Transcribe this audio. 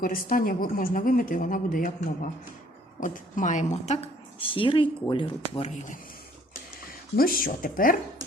Використання можна вимити, вона буде як нова. От маємо так, сірий колір утворили. Ну що, тепер?